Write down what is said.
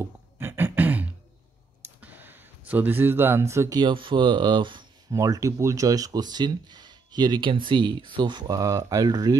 So this is the answer key of multiple choice question. Here you can see. So I'll read.